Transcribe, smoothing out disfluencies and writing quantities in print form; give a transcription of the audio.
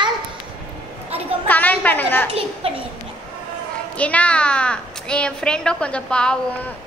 Comment பண்ணுங்க. Click பண்ணிடுங்க. ஏன்னா என் ஃப்ரெண்டும் கொஞ்சம் பாவம்.